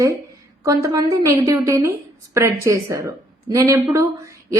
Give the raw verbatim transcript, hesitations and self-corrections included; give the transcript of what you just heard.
కొంతమంది నెగిటివిటీని స్ప్రెడ్ చేశారు. నేను ఎప్పుడు.